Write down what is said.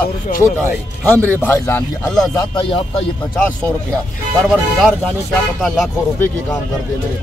छोटा है। हाँ मेरे भाईजान, ये अल्लाह जाता है आपका ये 50-100 रुपया परवरदिगार जाने क्या पता लाखों रुपए के काम कर दे मेरे।